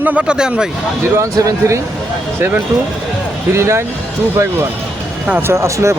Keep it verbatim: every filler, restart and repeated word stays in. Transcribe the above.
নাম্বারটা দেন ভাই। Zero one seven three seven two three nine two five one. আচ্ছা, আসলে।